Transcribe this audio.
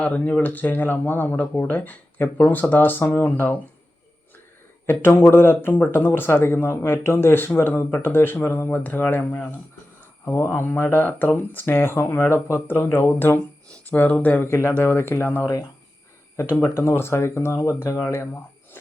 അറിഞ്ഞ് വിളിച്ചു കഴിഞ്ഞാൽ അമ്മ നമ്മുടെ കൂടെ എപ്പോഴും സദാസമയം ഉണ്ടാവും. ഏറ്റവും കൂടുതൽ ഏറ്റവും പെട്ടെന്ന് പ്രസാദിക്കുന്ന, ഏറ്റവും ദേഷ്യം വരുന്നത്, പെട്ടെന്ന് ദേഷ്യം വരുന്നത് ഭദ്രകാളി അമ്മയാണ്. അപ്പോൾ അമ്മയുടെ അത്രയും സ്നേഹം, അമ്മയുടെ ഒപ്പം അത്രയും രൗദ്രം വേറൊരു ദേവതയ്ക്കില്ല എന്ന് പറയാം. ഏറ്റവും പെട്ടെന്ന് പ്രസാദിക്കുന്നതാണ് ഭദ്രകാളി അമ്മ.